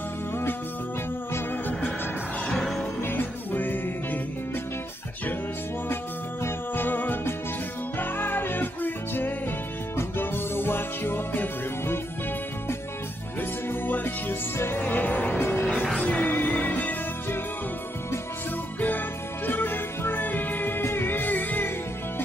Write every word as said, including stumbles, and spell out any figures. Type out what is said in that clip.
Show me the way. I just want to ride every day. I'm gonna watch your every move. Listen to what you say. It's easy to do, so good to be free.